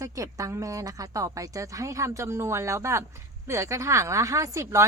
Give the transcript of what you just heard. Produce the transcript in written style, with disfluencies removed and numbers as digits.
จะเก็บตังค์แม่นะคะ ต่อไปจะให้ทำจำนวนแล้วแบบเหลือกระถางละ50 100